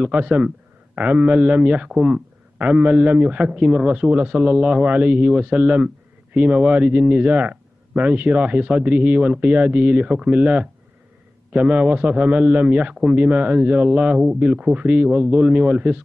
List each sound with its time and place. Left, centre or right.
0.0 s speech: centre